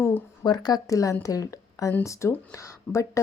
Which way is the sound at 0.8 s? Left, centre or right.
Left.